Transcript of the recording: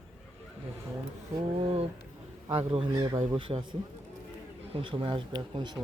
দেখুন খুব আগ্রহ নিয়ে ভাই বসে আছি, কোন সময় আসবে আর কোন সময়।